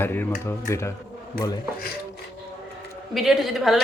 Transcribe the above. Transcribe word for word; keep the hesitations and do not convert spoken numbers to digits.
গাড়ির মতো যেটা বলে। ভিডিওটি যদি ভালো।